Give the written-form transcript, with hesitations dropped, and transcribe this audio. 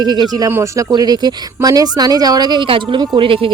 রেখে গেছিলাম, মশলা করে রেখে, মানে স্নানে যাওয়ার আগে এই কাজগুলো আমি করে রেখে।